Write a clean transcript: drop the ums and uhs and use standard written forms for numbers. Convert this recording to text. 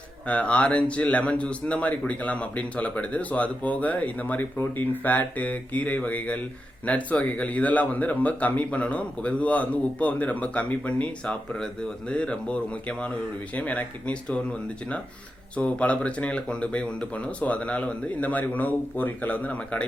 Orange, lemon juice இந்த மாதிரி குடிக்கலாம் அப்படின்னு சொல்லப்படுது. ஸோ அது போக இந்த மாதிரி புரோட்டீன், ஃபேட்டு, கீரை வகைகள், நட்ஸ் வகைகள் இதெல்லாம் வந்து ரொம்ப கம்மி பண்ணணும். பொதுவாக வந்து உப்பை வந்து ரொம்ப கம்மி பண்ணி சாப்பிட்றது வந்து ரொம்ப ஒரு முக்கியமான ஒரு விஷயம். ஏன்னா கிட்னி ஸ்டோன் வந்துச்சுன்னா ஸோ பல பிரச்சனைகளை கொண்டு போய் உண்டு பண்ணும். ஸோ அதனால வந்து இந்த மாதிரி உணவுப் பொருட்களை வந்து நம்ம கடை